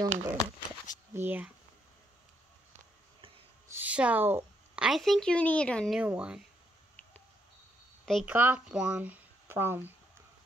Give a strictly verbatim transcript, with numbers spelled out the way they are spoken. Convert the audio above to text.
Younger. Yeah. So, I think you need a new one. They got one from.